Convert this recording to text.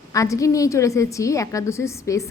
আজকে নিয়ে চলে এসেছি একাদশীর স্পেশাল।